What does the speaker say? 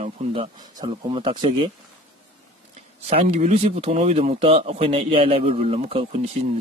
ꯃꯐꯝꯗ ꯁꯝꯂꯞꯄ ꯑꯃ ꯇꯥꯛꯆꯒꯦ। ꯁꯥꯏꯟꯒꯤ ꯚꯦꯂꯨꯁꯤ ꯄꯨꯊꯣꯛꯅꯕꯒꯤꯗꯃꯛꯇ ꯑꯩꯈꯣꯏꯅ ꯏꯔꯥꯏ ꯂꯥꯏꯕ ꯔꯨꯜ ꯑꯃꯈꯛ ꯑꯩꯈꯣꯏꯅ ꯁꯤꯖꯤꯟꯅ।